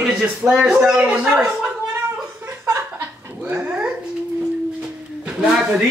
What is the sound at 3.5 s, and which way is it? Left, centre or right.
Dog, centre.